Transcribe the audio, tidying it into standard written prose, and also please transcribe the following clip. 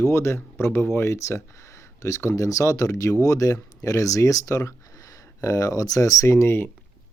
Діоди пробиваються. Тобто конденсатор, діоди, резистор. Оце синій.